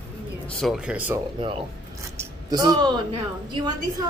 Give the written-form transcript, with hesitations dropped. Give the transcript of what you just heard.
Yeah. So, okay, so now. This is. Oh, no. Do you want these?